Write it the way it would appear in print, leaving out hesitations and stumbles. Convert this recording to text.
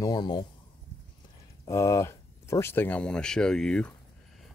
Normal. First thing I want to show you.